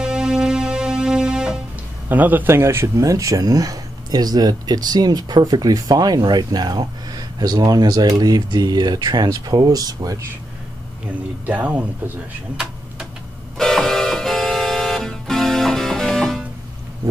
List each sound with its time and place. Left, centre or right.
0.0 s music: centre
2.0 s speech: right
11.4 s speech: centre
13.6 s music: centre